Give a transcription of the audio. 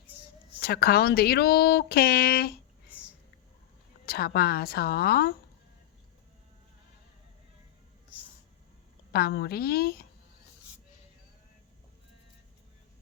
자, 가운데 이렇게 잡아서 마무리.